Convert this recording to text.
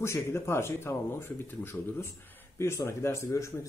Bu şekilde parçayı tamamlamış ve bitirmiş oluruz. Bir sonraki derste görüşmek üzere.